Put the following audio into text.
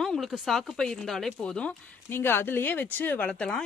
உங்களுக்கு சாக்கு பை இருந்தாலே போதும், நீங்கள் அதுலேயே வச்சு வளர்த்தலாம்.